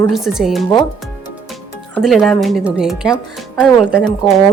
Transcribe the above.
Noodles ചെയ്യുമ്പോൾ അതിലിടാൻ വേണ്ടി ഇത് ഉപയോഗിക്കാം. അതുപോലെ തന്നെ നമുക്ക്.